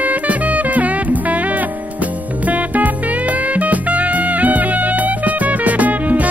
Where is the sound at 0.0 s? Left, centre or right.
Right.